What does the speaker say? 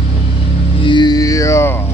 Yeah.